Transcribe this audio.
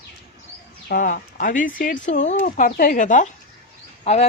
అవి సీడ్స్ పడతాయి కదా, అవి.